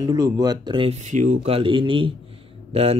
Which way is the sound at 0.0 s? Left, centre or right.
Centre.